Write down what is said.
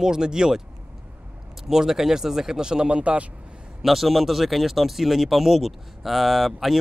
Можно делать? Можно, конечно, заехать на шиномонтаж. На шиномонтаже, конечно, вам сильно не помогут. Они